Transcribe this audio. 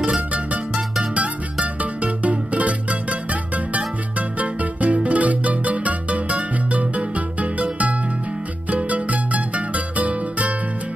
(no speech)